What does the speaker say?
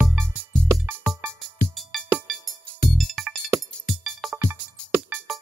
(no speech)